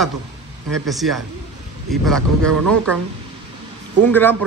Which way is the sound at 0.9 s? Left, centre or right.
Centre.